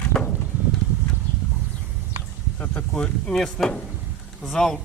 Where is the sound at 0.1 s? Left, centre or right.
Centre.